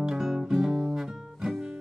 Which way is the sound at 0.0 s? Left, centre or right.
Centre.